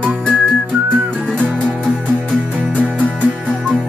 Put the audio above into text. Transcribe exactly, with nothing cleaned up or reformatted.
(no speech)